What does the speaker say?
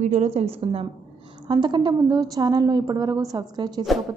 వీడియోలో తెలుసుకుందాం. అంతకంటే ముందు ఛానల్ను ఇప్పటివరకు సబ్స్క్రైబ్ చేసుకోకపోతే